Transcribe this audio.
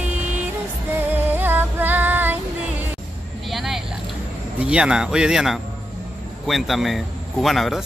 Diana Ela. Diana, oye Diana, cuéntame, cubana, ¿verdad?